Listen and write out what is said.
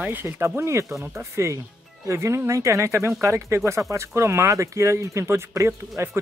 Mas ele tá bonito, ó, não tá feio. Eu vi na internet também um cara que pegou essa parte cromada aqui, ele pintou de preto, aí ficou